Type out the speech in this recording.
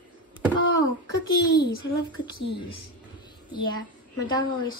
Oh, cookies! I love cookies. Yeah, my dog always